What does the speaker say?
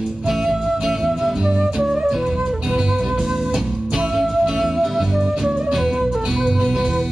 (no speech)